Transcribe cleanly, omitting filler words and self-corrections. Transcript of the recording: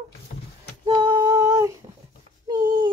La, mi.